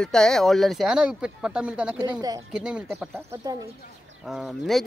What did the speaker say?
मिलता है ऑनलाइन से, है ना? पट्टा मिलता है ना? कितने मिलता है पट्टा? पता नहीं। नहीं।